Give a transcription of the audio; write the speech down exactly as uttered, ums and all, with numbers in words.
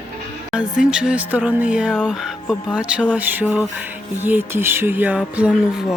А з іншої сторони я побачила, що є ті, що я планувала.